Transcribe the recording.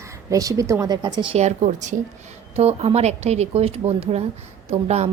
Recipe তোমাদের কাছে share করছি। তো আমার একটাই রিকোয়েস্ট বন্ধুরা, তোমরা।